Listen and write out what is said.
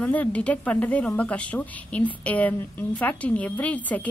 வந்து டிடெக்ட் பண்ணுறதே ரொம்ப கஷ்டம். In fact, in every second.